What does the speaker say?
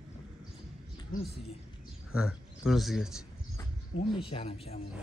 Bunisiga. Ha, bunisigachi? 15,5 kami.